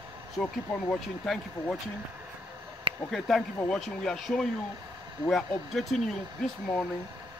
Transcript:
So keep on watching. Thank you for watching. Okay, thank you for watching. We are showing you, we are updating you this morning.